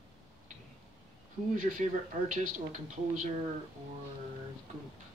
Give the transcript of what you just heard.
Okay. Who is your favorite artist or composer or group?